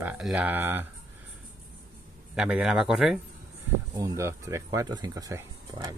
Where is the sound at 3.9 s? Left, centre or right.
Centre.